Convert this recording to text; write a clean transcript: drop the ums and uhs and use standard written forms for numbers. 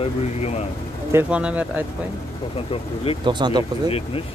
120. Telefon nomer aytib qo'ying. 99lik. 99lik. 570.